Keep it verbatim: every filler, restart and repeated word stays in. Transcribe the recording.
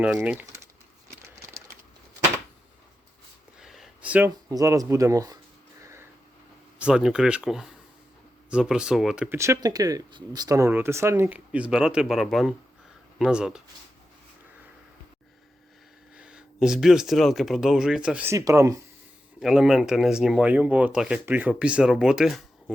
Оригінальний. Все, зараз будемо задню кришку запресовувати підшипники, встановлювати сальник і збирати барабан назад. Збір стрілки продовжується. Всі прям елементи не знімаю, бо так як приїхав після роботи,